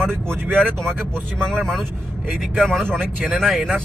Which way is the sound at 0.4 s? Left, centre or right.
Right.